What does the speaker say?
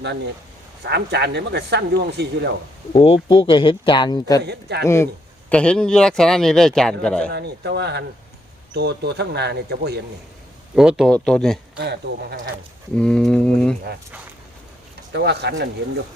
นั่นนี่สามจานเนี่ยมันก็สั้นอยู่จังซี่อยู่แล้ว โอ้ ปู่ก็เห็นจานก็ เห็นจานอยู่นี่ ก็เห็นอยู่ลักษณะนี้ได้จานก็ได้ ลักษณะนี้ แต่ว่าหันตัวทั้งหน้านี่จะบ่เห็นนี่ โอ้ ตัวนี้ เออ ตัวมันห่างๆ นะ แต่ว่าขันนั่นเห็นอยู่